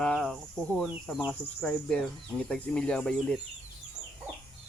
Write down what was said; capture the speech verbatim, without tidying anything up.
Puhon sa mga subscriber, mangitag si Emilia Violet.